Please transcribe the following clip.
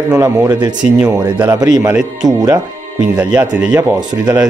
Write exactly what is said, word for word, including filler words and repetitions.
L'amore del Signore, dalla prima lettura, quindi dagli Atti degli Apostoli, dalla